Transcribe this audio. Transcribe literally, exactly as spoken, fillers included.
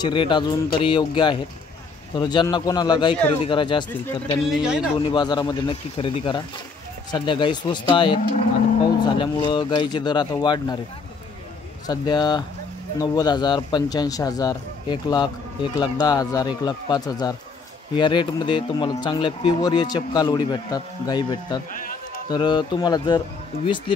Rate अजून तरी योग्य आहेत. तर ज्यांना कोणाला गाई खरेदी करायची असतील तर त्यांनी लोणी बाजारामध्ये नक्की खरेदी करा. सध्या गाई स्वस्त आहेत. आता पाऊस झाल्यामुळं गाईचे दर आता वाढणार आहेत. सध्या नव्वद हजार, पंच्याऐंशी हजार, एक लाख, एक लाख दहा हजार, एक लाख पाच हजार या रेटमध्ये तुम्हाला चांगल्या pure H F कालवडी भेटतात, गाई भेटतात. तर तुम्हाला जर वीस लिटर.